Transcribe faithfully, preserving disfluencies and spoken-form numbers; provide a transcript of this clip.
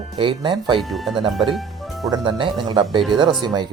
eight nine five two എന്ന നമ്പറിൽ ഉടൻ തന്നെ നിങ്ങളുടെ അപ്ഡേറ്റ് ചെയ്ത റെസ്യൂം അയക്കുക.